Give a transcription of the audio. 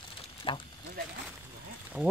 Đâu?